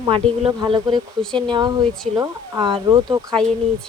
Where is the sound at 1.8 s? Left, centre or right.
Centre.